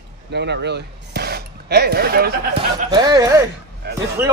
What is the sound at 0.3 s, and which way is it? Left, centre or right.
Speech, right.